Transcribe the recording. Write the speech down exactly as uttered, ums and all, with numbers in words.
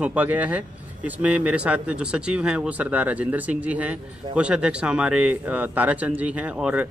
सौंपा गया है। इसमें मेरे साथ जो सचिव हैं वो सरदार राजेंद्र सिंह जी हैं, कोषाध्यक्ष हमारे ताराचंद जी हैं और।